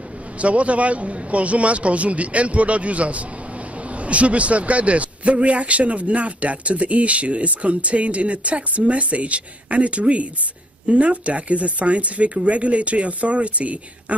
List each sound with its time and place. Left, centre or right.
0.4 s a man's voice: right